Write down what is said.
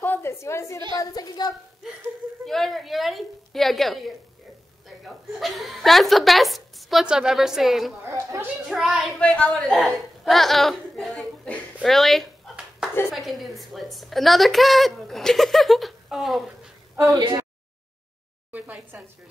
Hold this. You want to see the farthest I can go? You ready? Yeah, go. Here. There you go. That's the best splits I've ever seen. Let me try. Wait, I want to do it. Uh-oh. Really? Really? If I can do the splits. Another cut! Oh, God. Oh. Oh, yeah. With my sensors.